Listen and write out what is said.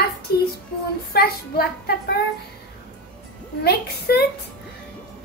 Half teaspoon fresh black pepper. Mix it.